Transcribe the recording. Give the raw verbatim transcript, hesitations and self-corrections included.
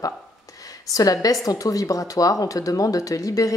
Pas. Cela baisse ton taux vibratoire, on te demande de te libérer.